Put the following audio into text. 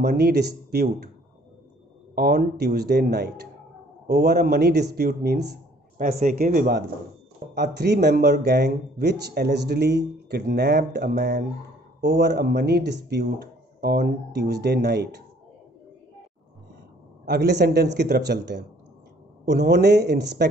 Money dispute on Tuesday night. Over a money dispute means पैसे के विवाद में। A three-member gang which allegedly kidnapped a man over a money dispute on Tuesday night. अगले sentence की तरफ चलते हैं। उन्होंने।